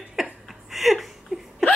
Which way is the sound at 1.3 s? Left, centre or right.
Right.